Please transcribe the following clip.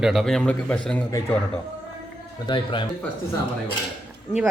കേട്ടോ. അപ്പോൾ നമ്മൾ ഭക്ഷണം കഴിച്ചോട്ടോ. എന്നിട്ട് അഭിപ്രായം. ഫസ്റ്റ് സാമ്പാറായി കൊടുക്കാം. ഇനി.